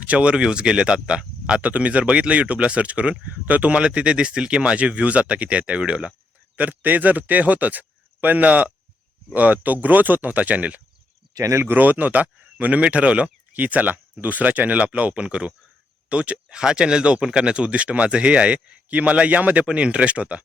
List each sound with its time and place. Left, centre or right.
0.0 s speech: right
6.6 s speech: right
11.3 s speech: right
11.6 s speech: right